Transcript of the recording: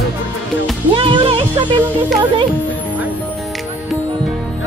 यहाँ एउटा extra balloon रहेछ अझै।